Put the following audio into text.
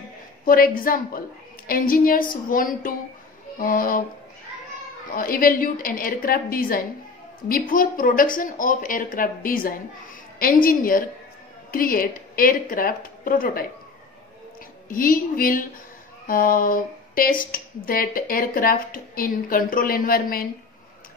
For example, engineers want to evaluate an aircraft design. Before production of aircraft design, engineer create aircraft prototype. He will test that aircraft in control environment.